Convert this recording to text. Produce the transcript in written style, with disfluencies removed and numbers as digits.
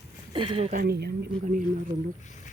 Hindi man kani yan, hindi man kani yan marunong.